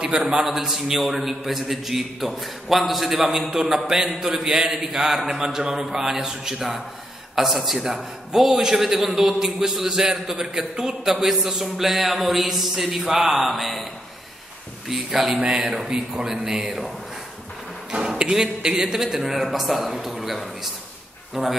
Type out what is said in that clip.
Per mano del Signore nel paese d'Egitto, quando sedevamo intorno a pentole piene di carne e mangiavamo pani a sazietà. Voi ci avete condotti in questo deserto perché tutta questa assemblea morisse di fame. Calimero, piccolo e nero. Evidentemente non era bastato tutto quello che avevano visto. Non avevano